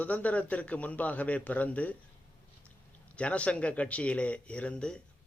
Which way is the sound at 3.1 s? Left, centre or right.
Left.